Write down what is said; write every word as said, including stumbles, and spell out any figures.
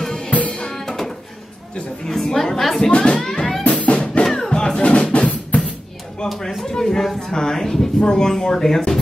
Just a few more. One, last one. Awesome. Well, friends, do we have time for one more dance?